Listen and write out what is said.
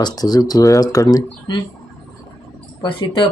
મસ્ત છે તું યાદ કરની. પછી તો.